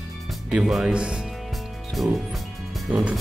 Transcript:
device. So if you want to